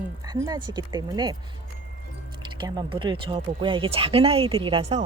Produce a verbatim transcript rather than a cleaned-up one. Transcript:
한낮이기 때문에 이렇게 한번 물을 저어보고요. 이게 작은 아이들이라서.